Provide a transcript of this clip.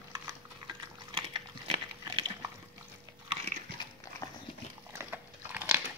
(no speech)